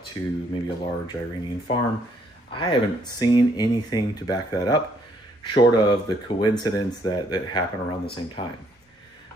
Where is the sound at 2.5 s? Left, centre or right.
Centre.